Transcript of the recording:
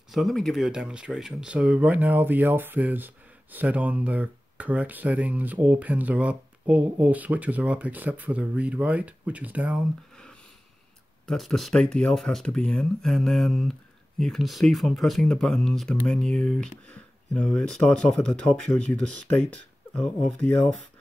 So let me give you a demonstration. So right now the ELPH is set on the correct settings. All pins are up, all switches are up except for the read-write, which is down. That's the state the ELPH has to be in. And then you can see from pressing the buttons, the menus, you know, it starts off at the top, shows you the state of the ELPH.